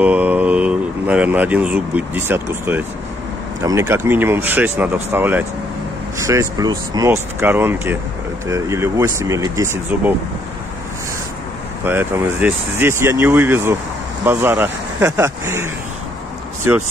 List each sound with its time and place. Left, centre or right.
0.0 s speech: centre
11.8 s speech: centre